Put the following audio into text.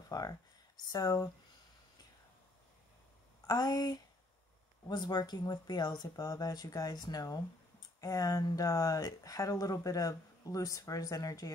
Far. So I was working with Beelzebub, as you guys know, and had a little bit of Lucifer's energy.